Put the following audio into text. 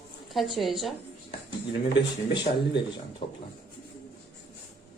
Kaç vereceğim? 25 25 50 vereceğim toplam.